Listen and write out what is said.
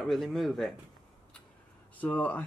Really move it. So I